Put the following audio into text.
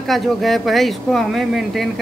का जो गैप है इसको हमें मेंटेन।